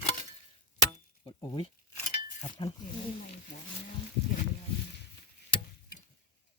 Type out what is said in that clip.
โอ้ย ครับท่าน นี่มันใหม่หัวมันงามเกี่ยงเป็นไร